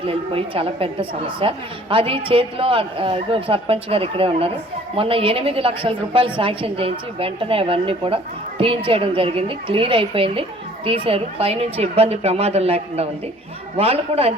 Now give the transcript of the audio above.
వెళ్ళిపోయి చాలా పెద్ద సమస్య. అది చేతిలో సర్పంచ్ గారు ఇక్కడే ఉన్నారు. మొన్న 8 లక్షల రూపాయలు శాంక్షన్ చేయించి వెంటనే అవన్నీ కూడా తీయించేయడం జరిగింది. క్లియర్ అయిపోయింది, తీశారు. పైనుంచి ఇబ్బంది ప్రమాదం లేకుండా ఉంది. వాళ్ళు కూడా.